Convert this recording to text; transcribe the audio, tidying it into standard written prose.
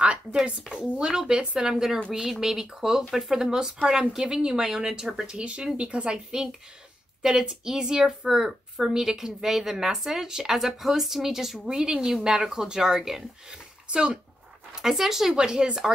There's little bits that I'm going to read, maybe quote, but for the most part, I'm giving you my own interpretation because I think that it's easier for me to convey the message as opposed to me just reading you medical jargon. So essentially what his